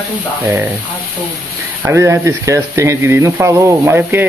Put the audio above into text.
Ajudar a todos. Às vezes a gente esquece, tem gente que diz, não falou, mas é porque.